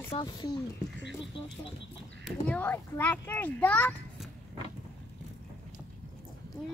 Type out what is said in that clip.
Coffee. You want crackers, duck?